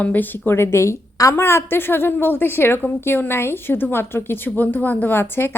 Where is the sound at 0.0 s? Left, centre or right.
Left.